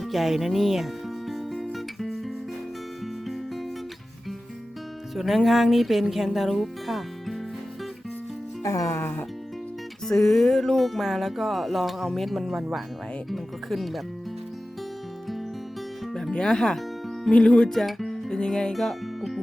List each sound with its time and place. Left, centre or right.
0.0 s speech: centre
1.3 s music: centre
5.1 s speech: centre
6.5 s music: centre
9.0 s speech: left
10.1 s speech: centre
16.3 s speech: centre
17.3 s speech: left
17.7 s speech: centre
18.1 s music: centre
18.7 s music: centre